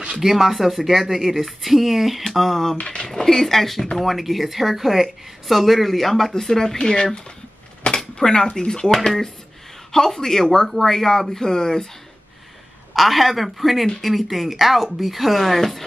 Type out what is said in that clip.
Get myself together. It is 10. He's actually going to get his haircut. So literally, I'm about to sit up here, print out these orders. Hopefully it worked right, y'all, because I haven't printed anything out because